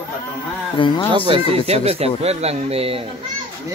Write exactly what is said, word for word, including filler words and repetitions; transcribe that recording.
Pero más No, pues sí, siempre se acuerdan de...